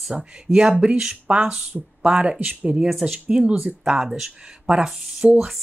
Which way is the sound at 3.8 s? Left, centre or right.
Centre.